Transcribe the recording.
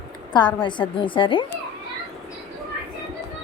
కారం వేసేద్దాం ఈసారి.